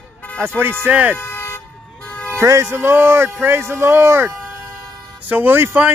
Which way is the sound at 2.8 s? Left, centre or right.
Right.